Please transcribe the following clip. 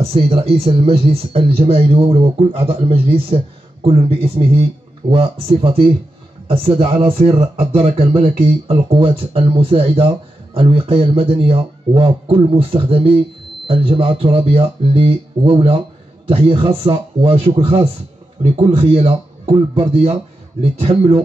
السيد رئيس المجلس الجماعي لواولة وكل أعضاء المجلس كل باسمه وصفته، السادة عناصر الدرك الملكي، القوات المساعدة، الوقاية المدنية وكل مستخدمي الجماعة الترابية لواولة. تحية خاصة وشكر خاص لكل خيالة، كل بردية اللي تحملوا.